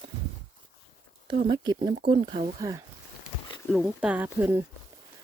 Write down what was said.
ต้องมาเก็บนำก้นเขาค่ะ หลงตาเพิ่น